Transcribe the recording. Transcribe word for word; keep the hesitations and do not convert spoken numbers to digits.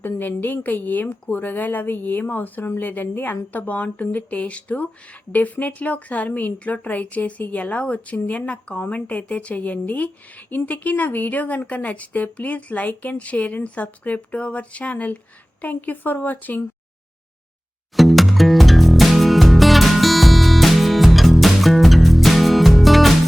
ఉంటుందండి. ఇంకా ఏం కూరగాయలు అవి ఏం అవసరం లేదండి, అంత బాగుంటుంది టేస్ట్. డెఫినెట్లీ ఒకసారి మీ ఇంట్లో ట్రై చేసి ఎలా వచ్చింది అని నాకు కామెంట్ అయితే చెయ్యండి. ఇంతకీ నా వీడియో కనుక నచ్చితే please like and share and subscribe to our channel. Thank you for watching.